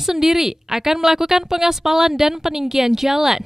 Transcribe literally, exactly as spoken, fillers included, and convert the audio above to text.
Sendiri akan melakukan pengaspalan dan peninggian jalan.